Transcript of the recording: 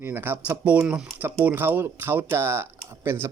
นี่นะครับ spool เขาจะเป็นส